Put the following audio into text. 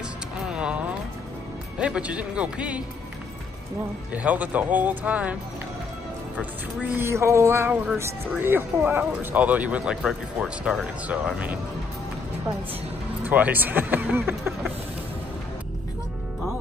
Aww. Hey, but you didn't go pee. No. You held it the whole time. For 3 whole hours. 3 whole hours. Although you went like right before it started, so I mean. Twice. Twice. I look bald.